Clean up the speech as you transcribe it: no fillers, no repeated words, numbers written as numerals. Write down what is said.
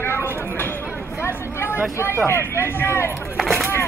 Значит так.